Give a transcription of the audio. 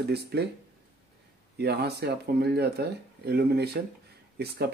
Display यहाँ से आपको मिल जाता है इल्यूमिनेशन। इसका।